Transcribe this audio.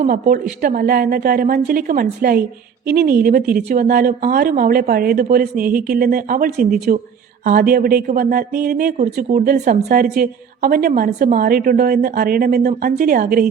അപ്പോൾ ഇഷ്ടമല്ല എന്ന കാര്യം അഞ്ജലിക്ക് മനസ്സിലായി. ഇനി നീലിമ തിരിച്ചു വന്നാലും ആരും അവളെ പഴയതുപോലെ സ്നേഹിക്കില്ലെന്ന് അവൾ ചിന്തിച്ചു. ആദ്യം അവിടേക്ക് വന്നാൽ നീലിമയെക്കുറിച്ച് കൂടുതൽ സംസാരിച്ച് അവന്റെ മനസ്സ് മാറിയിട്ടുണ്ടോ എന്ന് അറിയണമെന്നും അഞ്ജലി ആഗ്രഹിച്ചു.